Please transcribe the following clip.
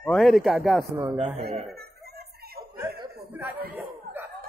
Onye dị ka gas nọ nga ahụ.